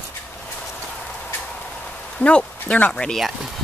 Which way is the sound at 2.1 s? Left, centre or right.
Left.